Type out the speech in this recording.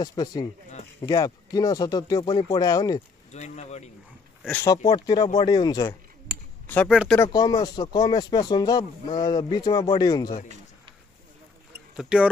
Spacing gap किन छ त? त्यो पनि पढायो हो नि। जोइन्टमा बढी हुन्छ। सपोर्टतिर बढी हुन्छ, सपोर्टतिर कम कम स्पेस हुन्छ, बिचमा बढी हुन्छ। त त्योहरू।